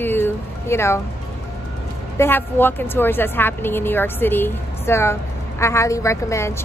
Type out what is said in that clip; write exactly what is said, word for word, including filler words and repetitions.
You know, they have walking tours that's happening in New York City. So I highly recommend.